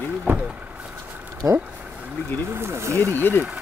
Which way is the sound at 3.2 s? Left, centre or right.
Left.